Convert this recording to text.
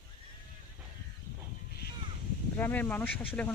গ্রামের মানুষ আসলে এখন।